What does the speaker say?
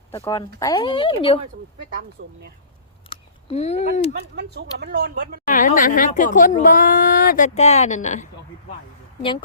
แต่ก่อนเต็มอยู่ ไปตำสมเนี่ย มันสุกแล้วมันโลนเบิดมัน หนาฮักคือคนบ่ตะกร้านั่นน่ะ ยัง